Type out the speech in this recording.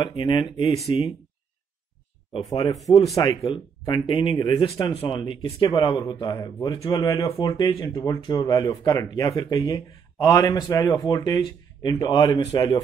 In an AC for a full cycle containing resistance only किसके बराबर होता है? Virtual value of voltage into virtual value of current, या फिर कहिए RMS value of voltage into RMS value of।